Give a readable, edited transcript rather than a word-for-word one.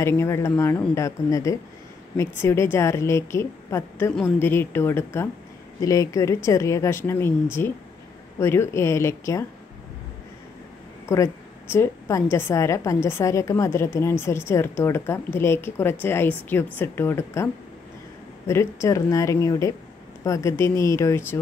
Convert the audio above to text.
നാരങ്ങ വെള്ളമാണ് ഉണ്ടാക്കുന്നത്. മിക്സിയുടെ ജാറിലേക്ക് 10 മുന്തിരി ഇട്ട് കൊടുക്കാം. ഇതിലേക്കൊരു ചെറിയ കഷ്ണം ഇഞ്ചി, ഒരു ഏലക്ക, കുറച്ച് പഞ്ചസാരയൊക്കെ മധുരത്തിനനുസരിച്ച് ചേർത്ത് കൊടുക്കാം. ഇതിലേക്ക് കുറച്ച് ഐസ് ക്യൂബ്സ് ഇട്ട് കൊടുക്കാം. ഒരു ചെറുനാരങ്ങയുടെ പകുതി നീരൊഴിച്ച്.